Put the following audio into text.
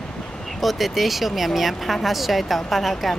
抱弟弟小绵绵，怕他摔倒，怕他干。